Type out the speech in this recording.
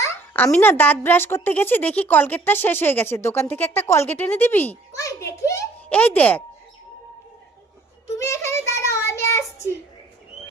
আমি না দাঁত ব্রাশ করতে গেছি, দেখি কলগেটটা শেষ হয়ে গেছে। দোকান থেকে একটা কলগেট এনে দিবি? কই দেখি। এই দেখ। তুমি এখানে দাঁড়াও, আমি আসছি।